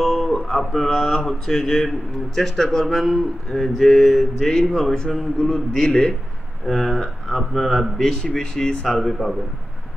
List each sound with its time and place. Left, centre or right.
0.0 s a sound: centre
0.5 s speech: centre
5.9 s a man's voice: left
6.6 s speech: centre
8.0 s speech: centre
8.9 s speech: centre